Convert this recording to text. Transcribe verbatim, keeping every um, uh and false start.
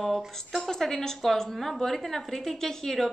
Στο Κωνσταντίνος Κόσμημα μπορείτε να βρείτε και χειρο...